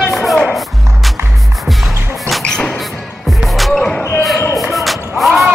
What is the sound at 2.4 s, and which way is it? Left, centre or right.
Music, centre.